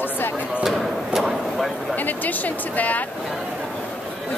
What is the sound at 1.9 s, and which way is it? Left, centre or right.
Speech, left.